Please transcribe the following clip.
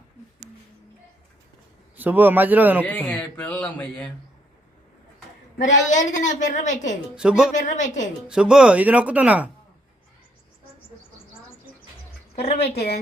సుబ్బు, మధ్యలో నొక్కుతున్నా. పిల్లలమ్మయ్యా. మరి ఆ ఏలిది నాకు పిర్ర పెట్టేది. సుబ్బు. పిర్ర పెట్టేది. సుబ్బు, ఇది నొక్కుతున్నా. పిర్ర పెట్టేది.